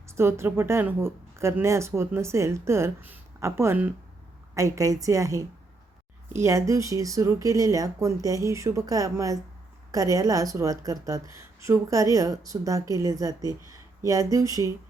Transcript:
स्तोत्रपठण करण्यास होत नसेल तर आपण ऐकायचे आहे. या दिवशी सुरू केलेल्या कोणत्याही शुभ कार्याला सुरुवात करतात. शुभ कार्यसुद्धा केले जाते. या दिवशी.